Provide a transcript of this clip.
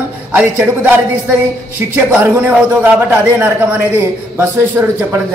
అది చెడుకు దారి తీస్తుంది, శిక్షకు అర్హుని అవుతావు కాబట్టి అదే నరకం అనేది బసవేశ్వరుడు చెప్పడం.